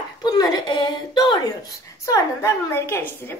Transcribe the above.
Bunları doğruyoruz. Sonra da bunları karıştırıp